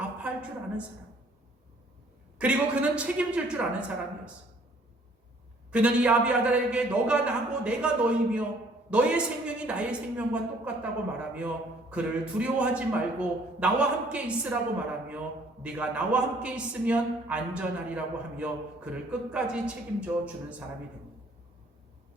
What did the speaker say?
아파할 줄 아는 사람. 그리고 그는 책임질 줄 아는 사람이었어요. 그는 이 아비아달에게 너가 나고 내가 너이며 너의 생명이 나의 생명과 똑같다고 말하며 그를 두려워하지 말고 나와 함께 있으라고 말하며 네가 나와 함께 있으면 안전하리라고 하며 그를 끝까지 책임져 주는 사람이 됩니다.